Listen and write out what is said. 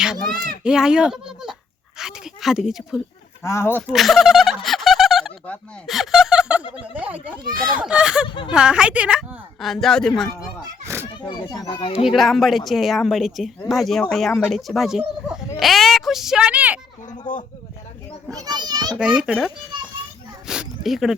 ए I, हातगीची फुल. हा हो, चोरून अजिबात नाही. हा, हाय ते ना. हा, जाऊ दे मग. शेवग्या शेंगा काय. इकडं आंबाड्याची आहे, आंबाड्याची भाजी आहे काही, आंबाड्याची भाजी. ए खुश. तोडू नको. बघा इकडं इकडं.